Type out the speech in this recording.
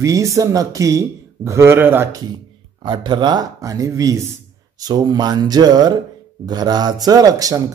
20 नखी घर राखी, 18 आणि 20. सो मांजर घराचं रक्षण.